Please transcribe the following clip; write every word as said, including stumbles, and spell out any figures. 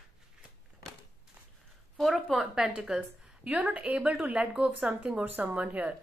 Four of Pentacles. You are not able to let go of something or someone here.